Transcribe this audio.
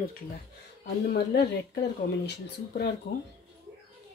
இருக்குல்ல, அந்த மாதிரில red colour combination சூப்பராக இருக்கும்.